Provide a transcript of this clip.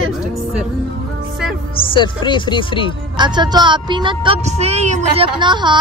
सिर्फ free free free. अच्छा तो आप ही ना कब से ये मुझे अपना।